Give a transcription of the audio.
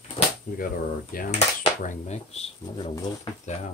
We got our organic spring mix. We're going to wilt it down.